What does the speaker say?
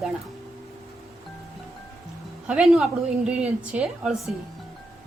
દાણા. હવેનું આપણું ઇન્ગ્રીડિયન્ટ છે અળસી.